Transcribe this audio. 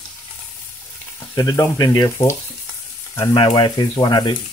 So the dumpling there, folks, and my wife is one of the